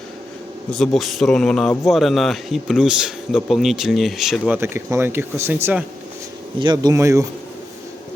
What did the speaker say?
З обох сторон вона обварена, і плюс дополнительні ще два таких маленьких косинця. Я думаю,